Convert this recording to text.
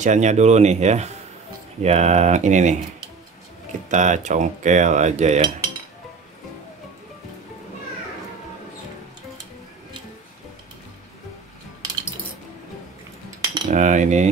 Isiannya dulu nih ya, yang ini nih kita congkel aja ya. Nah, ini